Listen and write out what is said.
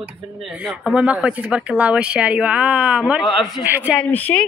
المهم اخوتي تبارك الله واش chariot عامر حتى نمشي.